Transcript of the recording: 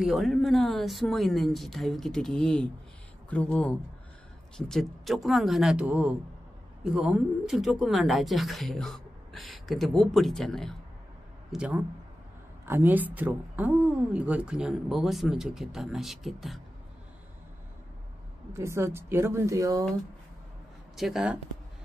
얼마나 숨어 있는지 다육이들이. 그리고 진짜 조그만 거 하나도 이거 엄청 조그만 라지아가예요. 근데 못 버리잖아요. 그죠? 아메스트로. 아우, 이거 그냥 먹었으면 좋겠다. 맛있겠다. 그래서 여러분도요, 제가